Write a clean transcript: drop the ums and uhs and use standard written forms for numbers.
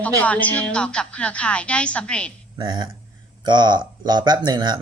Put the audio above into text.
ปกรณ์เชื่อมต่อกับเครือข่ายได้สำเร็จ นะฮะ ก็รอแป๊บหนึ่งนะฮะ